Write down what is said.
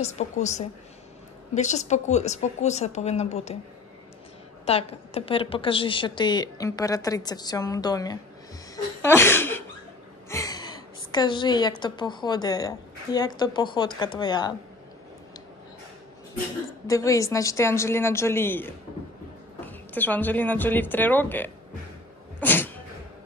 Спокуси. Більше спокуса повинна бути. Так, тепер покажи, що ти імператриця в цьому домі. Скажи, як то походить, як то походка твоя. Дивись, значить, ти Анджеліна Джолі. Ти що, Анджеліна Джолі в 3 роки?